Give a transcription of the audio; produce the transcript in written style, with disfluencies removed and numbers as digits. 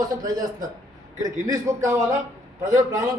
కోసం ట్రై చేస్తున్నారు. ఇక్కడ గిన్నీస్ బుక్ కావాలా, ప్రజల ప్రాణం.